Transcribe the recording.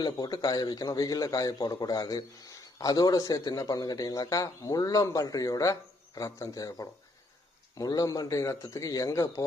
போட்டு காய வைக்கணும், வெயிலில் காய போடக்கூடாது. அதோடு சேர்த்து என்ன பண்ணு கேட்டிங்கனாக்கா முள்ளம்பன்றியோட ரத்தம் தேவைப்படும். முள்ளம்பன்றி ரத்தத்துக்கு எங்கே